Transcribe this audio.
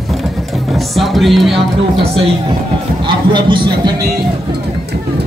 Sabere yi amene wo kasa yi, akora abusuapani.